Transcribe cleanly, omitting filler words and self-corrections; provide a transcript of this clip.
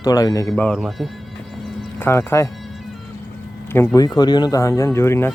તોડાવી નાખી બાવરમાંથી. ખાણ ખાય કેમ ભૂખો રહ્યો તો હાંજન જોરી નાખ.